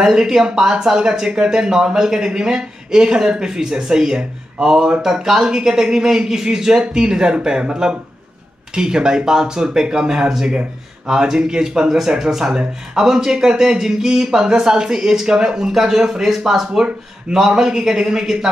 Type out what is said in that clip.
Validity हम 5 साल का चेक करते हैं। नॉर्मल कैटेगरी में 1000 रुपये फीस है, सही है। और तत्काल की कैटेगरी में इनकी फीस जो है 3000 रुपये है, मतलब ठीक है भाई, 500 रुपये कम है हर जगह, जिनकी एज 15 से 18 साल है। अब हम चेक करते हैं जिनकी 15 साल से एज कम है उनका जो है fresh passport normal की कैटेगरी में कितना।